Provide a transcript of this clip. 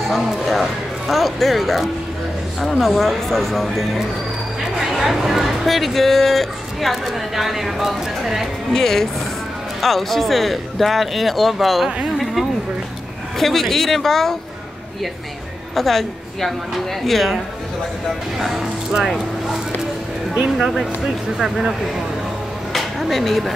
Zoomed out. Oh, there we go. I don't know why I was so zoomed in. Pretty good. You guys looking to dine in or bowl today? Yes. Oh, she said dine in or bowl. I am hungry. Can we eat in bowl? Yes, ma'am. Okay. You guys want to do that? Yeah. Like, didn't go back to sleep since I've been up this morning. I didn't either.